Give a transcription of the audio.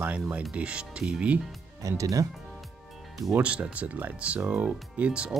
Align my DishTV antenna towards that satellite. So it's